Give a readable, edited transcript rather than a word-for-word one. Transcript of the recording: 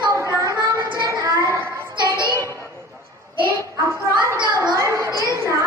Of Ramanujan are studied across the world till now.